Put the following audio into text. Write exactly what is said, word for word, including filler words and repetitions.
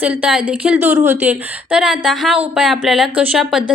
त्या देखील दूर होतील. तर आता हा उपाय आपल्याला कशा पद्धतीने